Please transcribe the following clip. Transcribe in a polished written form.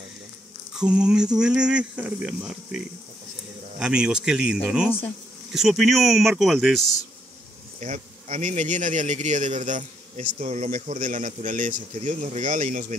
Cómo me duele dejar de amarte. Amigos, qué lindo, ¿no? Hermosa. ¿Qué su opinión, Marco Valdés? A mí me llena de alegría, de verdad. Esto, lo mejor de la naturaleza, que Dios nos regala y nos bendice.